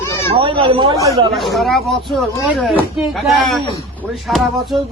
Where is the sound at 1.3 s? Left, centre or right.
Centre.